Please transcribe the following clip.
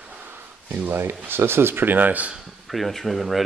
New light. So this is pretty nice. Pretty much moving ready.